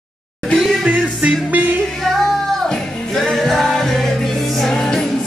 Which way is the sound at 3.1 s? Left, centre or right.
Centre.